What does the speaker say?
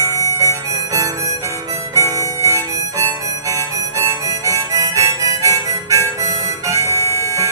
(no speech)